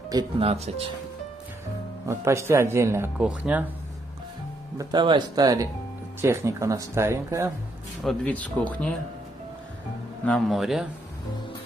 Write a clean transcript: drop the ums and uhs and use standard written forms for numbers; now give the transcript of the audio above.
15. Вот почти отдельная кухня. Бытовая техника у нас старенькая. Вот вид с кухни на море.